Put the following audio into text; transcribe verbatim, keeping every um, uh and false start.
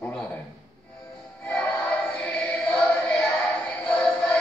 Volarem.